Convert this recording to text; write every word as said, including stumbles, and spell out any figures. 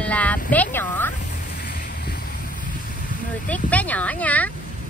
Là bé nhỏ, người tuyết bé nhỏ nha.